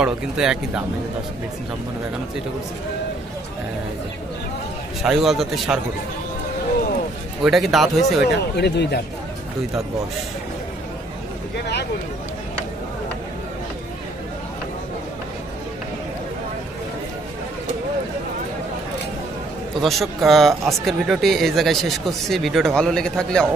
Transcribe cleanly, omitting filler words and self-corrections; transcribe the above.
বড় কিন্তু একই দাম। এই যে দর্শক দেখছেন, সম্পূর্ণ দেখানো চেষ্টা করছি। এই যে সাহিওয়াল জাতের ষাঁড় গরু। ওইটা কি দাঁত হয়েছে? ওইটা ওইটা দুই দাঁত। দুই দাঁত বয়স। তো দর্শক, আজকের ভিডিওটি এই জায়গায় শেষ করছি। ভিডিওটা ভালো লেগে থাকলে।